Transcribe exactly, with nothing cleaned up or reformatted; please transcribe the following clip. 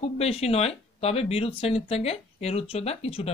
খুব বেশি নয়, তবে বীরুৎ শ্রেণীর থেকে এর উচ্চতা কিছুটা।